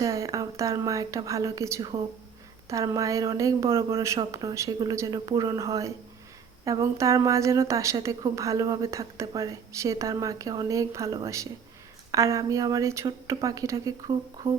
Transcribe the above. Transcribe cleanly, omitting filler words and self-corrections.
চায় তার মা একটা ভালো কিছু হোক, তার মায়ের অনেক বড় বড় স্বপ্ন, সেগুলো যেন পূরণ হয় এবং তার মা যেন তার সাথে খুব ভালোভাবে থাকতে পারে। সে তার মাকে অনেক ভালোবাসে। আর আমি আমার এই ছোট্ট পাখিটাকে খুব খুব।